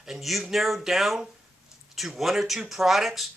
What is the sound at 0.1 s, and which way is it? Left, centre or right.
Speech, centre.